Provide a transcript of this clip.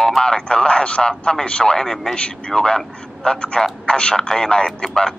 Maaragta la xisaabtamaysa waa inay meesha joogaan dadka ka shaqaynaya.